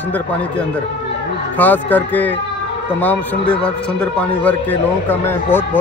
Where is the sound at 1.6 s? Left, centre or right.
Centre.